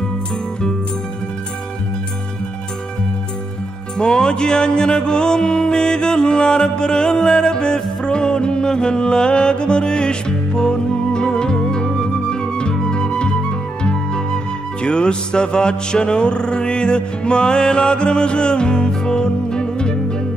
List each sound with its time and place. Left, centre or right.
4.0 s music: left
12.8 s flute: left